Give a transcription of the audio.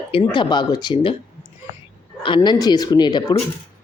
ఎంత బాగొచ్చిందో. అన్నం చేసుకునేటప్పుడు.